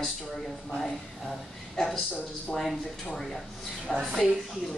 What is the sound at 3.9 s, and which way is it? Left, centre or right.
Speech, centre.